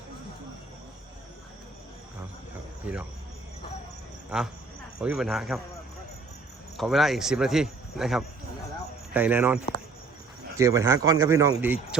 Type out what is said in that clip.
เอาครับพี่น้อง เอาผมมีปัญหาครับ ขอเวลาอีก 10 นาทีนะครับ ได้แน่นอน เจอปัญหาก้อนครับพี่น้องดี